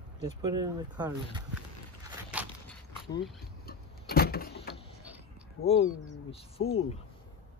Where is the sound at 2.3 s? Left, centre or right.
Centre.